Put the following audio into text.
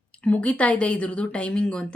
ಮುಗಿತಾ ಇದೆ ಇದ್ರದ್ದು ಟೈಮಿಂಗು ಅಂತ.